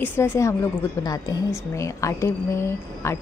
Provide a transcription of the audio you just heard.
इस तरह से हम लोग घुघुत बनाते हैं। इसमें आटे में।